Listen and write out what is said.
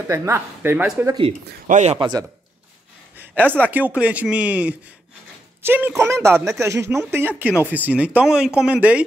Terminar, tem mais coisa aqui. Olha aí, rapaziada. Essa daqui o cliente tinha me encomendado, né? Que a gente não tem aqui na oficina. Então eu encomendei.